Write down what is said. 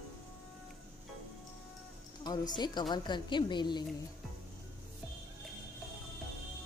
और उसे कवर करके बेल लेंगे।